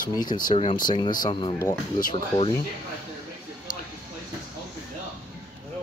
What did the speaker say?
Me, considering I'm saying this on this recording.